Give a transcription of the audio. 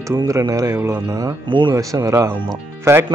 தூங்குற நேரம் எவ்வளோன்னா 3 வருஷம் வரை ஆகுமா. ஃபேக்ட்.